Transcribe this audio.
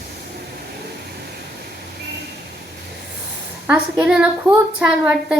असं केलं ना खूप छान वाटतं.